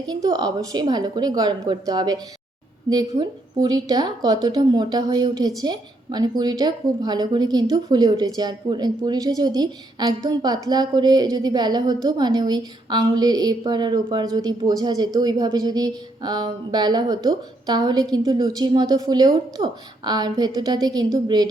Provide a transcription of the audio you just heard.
কিন্তু অবশ্যই ভালো করে গরম করতে হবে। দেখুন পুরিটা কতটা মোটা হয়ে উঠেছে, মানে পুরিটা খুব ভালো করে কিন্তু ফুলে উঠেছে। আর পুরিটা যদি একদম পাতলা করে যদি বেলা হতো, মানে ওই আঙুলের এপার আর ওপার যদি বোঝা যেত, ওইভাবে যদি বেলা হতো, তাহলে কিন্তু লুচির মতো ফুলে উঠতো আর ভেতরটাতে কিন্তু ব্রেড।